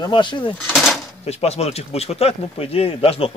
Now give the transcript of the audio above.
Машины. То есть посмотрим, их будет хватать, но по идее должно хватать.